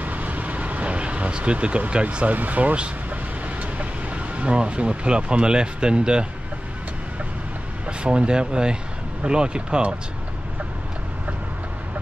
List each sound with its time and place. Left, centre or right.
0.0 s vehicle: right
3.7 s speech: right
7.8 s speech: right